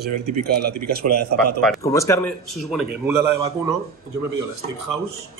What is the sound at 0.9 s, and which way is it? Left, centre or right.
Speech, right.